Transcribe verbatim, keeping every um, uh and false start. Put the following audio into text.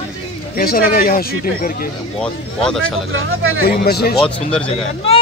कैसा लगा यहाँ शूटिंग करके? बहुत बहुत अच्छा लग रहा है। कोई मैसेज? बहुत सुंदर जगह है।